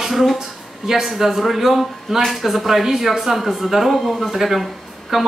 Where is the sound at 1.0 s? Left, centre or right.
Centre.